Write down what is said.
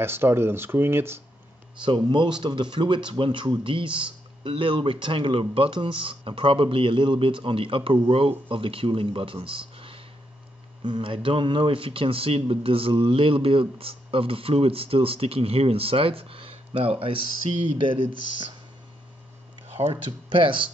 I started unscrewing it. So most of the fluid went through these little rectangular buttons and probably a little bit on the upper row of the QLink buttons. I don't know if you can see it, but there's a little bit of the fluid still sticking here inside. Now I see that it's hard to pass